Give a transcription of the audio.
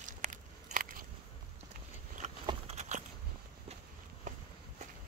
(no speech)